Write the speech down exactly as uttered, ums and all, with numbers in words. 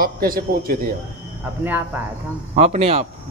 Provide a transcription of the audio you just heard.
आप कैसे पहुंचे थे यहाँ? अपने आप आया था। अपने आप।